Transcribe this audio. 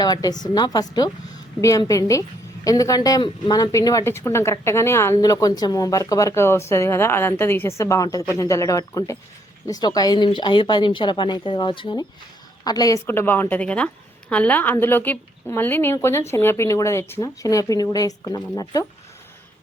పట్టేస్తున్నా first బియ్యం పిండి. ఎందుకంటే మనం పిండి పట్టించుకుంటాం కరెక్ట్గానే, అందులో కొంచెము బరక బరక వస్తుంది కదా, అదంతా తీసేస్తే బాగుంటుంది. కొంచెం జల్లెడ పట్టుకుంటే జస్ట్ ఒక 5-10 నిమిషాల పని అవుతుంది కావచ్చు, కానీ అట్లా చేసుకుంటే బాగుంటుంది కదా. అలా అందులోకి మళ్ళీ నేను కొంచెం శనగపిండి కూడా తెచ్చిన, శనగపిండి కూడా వేసుకున్నాం అన్నట్టు.